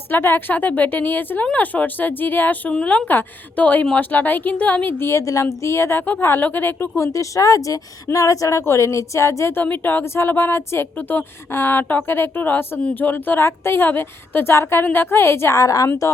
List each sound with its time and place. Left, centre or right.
0.1 s a woman's voice: left
2.7 s speech: left
5.0 s a woman's voice: left
7.1 s speech: left
9.6 s a woman's voice: left
10.9 s a woman's voice: left
15.5 s a woman's voice: left